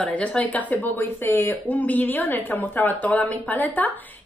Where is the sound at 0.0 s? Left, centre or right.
Left.